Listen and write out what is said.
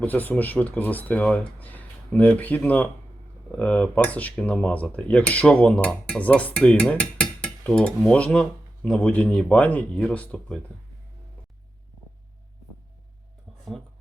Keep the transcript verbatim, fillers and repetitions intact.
Бо ця суміш швидко застигає. Необхідно е, пасочки намазати. Якщо вона застине, то можна на водяній бані її розтопити. Так.